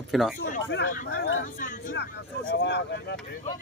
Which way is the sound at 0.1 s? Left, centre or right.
Centre.